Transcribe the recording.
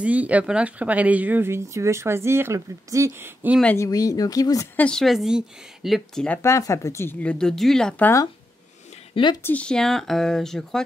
Pendant que je préparais les jeux, je lui ai dit tu veux choisir le plus petit? Il m'a dit oui. Donc il vous a choisi le petit lapin, enfin petit, le dodu lapin. Le petit chien, je crois.